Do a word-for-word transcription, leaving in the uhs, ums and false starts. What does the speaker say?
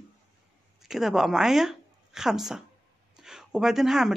كده بقى معايا خمسة. وبعدين هعمل.